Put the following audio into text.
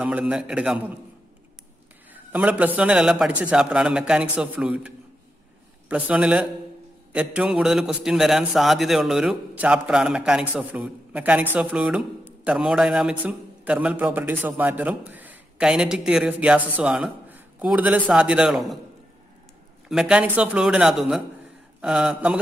നമ്മൾ ഇന്ന് എടുക്കാൻ പോകുന്നത്. നമ്മൾ പ്ലസ് വണ്ണിലെല്ലാം പഠിച്ച ചാപ്റ്ററാണ് mechanics of fluid. Plus വണ്ണിൽ ഏറ്റവും കൂടുതൽ ക്വസ്റ്റ്യൻ വരാൻ സാധ്യതയുള്ള ഒരു ചാപ്റ്ററാണ് mechanics of fluid. Mechanics of ഫ്ലൂയിഡും തെർമോഡൈനാമിക്സും thermal properties of മാറ്ററും kinetic theory of ഗ്യാസസും ആണ് കൂടുതൽ സാധ്യതകളുള്ളത്. മെക്കാനിക്സ് ഓഫ് ഫ്ലൂയിഡിനകത്തുനിന്ന് നമുക്ക്